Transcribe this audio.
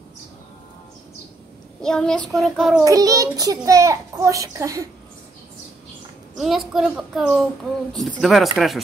У меня скоро корова. Клетчатая кошка. У меня скоро корова получится. Давай раскрашивай.